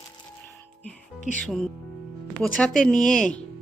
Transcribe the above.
কি সুন্দর গোছাতে নিয়ে।